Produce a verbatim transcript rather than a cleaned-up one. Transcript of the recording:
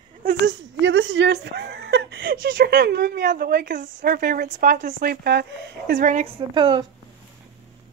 Is this, yeah, this is your spot. She's trying to move me out of the way because it's her favorite spot to sleep at is right next to the pillow.